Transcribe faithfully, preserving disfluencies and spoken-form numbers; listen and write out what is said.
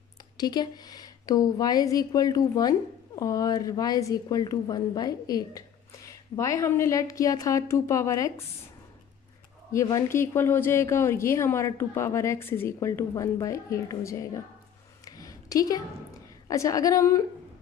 ठीक है। तो y is equal to one और y is equal to one by eight। Y हमने लेट किया था to power x, ये वन के इक्वल हो जाएगा और ये हमारा two power x is equal to one by eight हो जाएगा, ठीक है। अच्छा, अगर हम।